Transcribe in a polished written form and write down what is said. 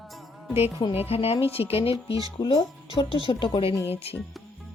দেখুন, এখানে আমি চিকেনের পিসগুলো ছোট্ট ছোট্ট করে নিয়েছি।